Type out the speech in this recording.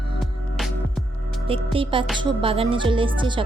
দেখতেই পাচ্ছ বাগানে চলে এসেছি।